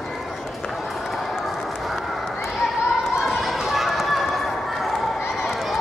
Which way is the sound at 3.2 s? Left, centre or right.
Centre.